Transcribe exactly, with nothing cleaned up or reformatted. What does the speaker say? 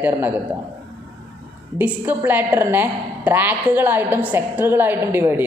പ്ലാറ്ററിനകത്താണ്. Disk പ്ലാറ്ററിനെ ട്രാക്കുകളായിട്ടും സെക്ടറുകളായിട്ടും divide.